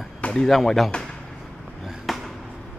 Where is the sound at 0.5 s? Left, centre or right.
Centre.